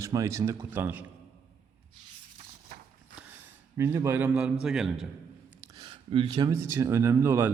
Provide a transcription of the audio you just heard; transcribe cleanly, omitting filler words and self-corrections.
İçinde kutlanır. Milli bayramlarımıza gelince, ülkemiz için önemli olaylar.